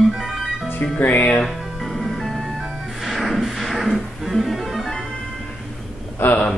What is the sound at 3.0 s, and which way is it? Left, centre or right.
Music, centre.